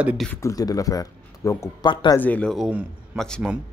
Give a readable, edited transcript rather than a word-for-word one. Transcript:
De difficulté de le faire. Donc partagez-le au maximum.